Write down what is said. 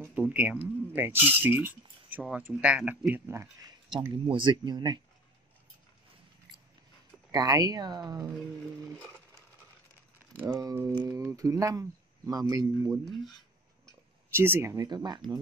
Tốn kém về chi phí cho chúng ta, đặc biệt là trong cái mùa dịch như thế này. Cái thứ năm mà mình muốn chia sẻ với các bạn đó.